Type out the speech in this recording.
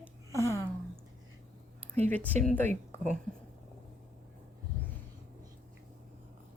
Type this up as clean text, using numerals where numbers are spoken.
아, 입에 침도 있고.